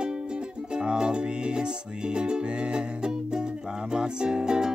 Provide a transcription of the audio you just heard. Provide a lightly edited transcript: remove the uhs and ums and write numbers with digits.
I'll be sleeping by myself.